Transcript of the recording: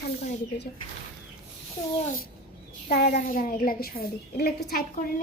স্নান করে দিবে, যাও। দাঁড়া দাঁড়া দাঁড়া, এগুলাকে সরাই দিই, এগুলো একটু সাইড করে।